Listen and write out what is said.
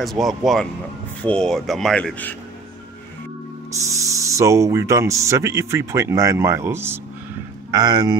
Wagwan for the mileage. So we've done 73.9 miles and